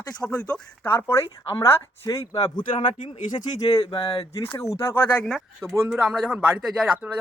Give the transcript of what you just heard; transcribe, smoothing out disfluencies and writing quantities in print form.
স্বপ্ন দিত। তারপরেই আমরা সেই ভূতের হানা টিম এসেছি যে জিনিসটাকে উদ্ধার করা যায় কিনা। তো বন্ধুরা, আমরা যখন বাড়িতে যাই রাত্রেবেলা।